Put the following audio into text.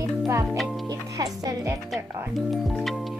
Pop, and it has a letter on it.